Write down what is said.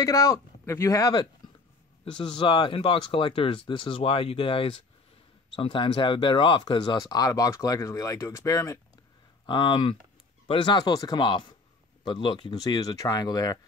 Check it out if you have it. This is inbox collectors. This is why you guys sometimes have it better off, because us out-of-box collectors, we like to experiment. But it's not supposed to come off. But look, you can see there's a triangle there.